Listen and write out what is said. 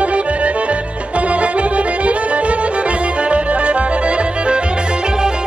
(no speech)